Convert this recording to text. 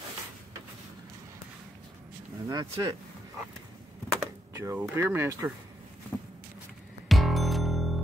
And that's it. Joe Beermaster.